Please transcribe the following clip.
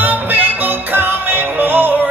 People call me.